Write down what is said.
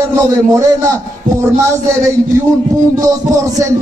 De Morena por más de 21 puntos porcentuales.